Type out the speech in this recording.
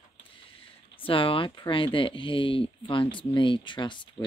So I pray that he finds me trustworthy.